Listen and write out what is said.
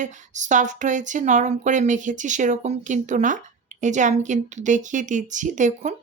Soft হয়েছে, নরম করে মেখেছি সেরকম কিন্তু না। এই যে আমি কিন্তু দেখিয়ে দিচ্ছি, দেখুন।